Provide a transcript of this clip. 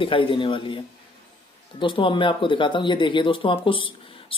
दिखाई देने वाली है। तो दोस्तों अब मैं आपको दिखाता हूँ। ये देखिए दोस्तों, आपको।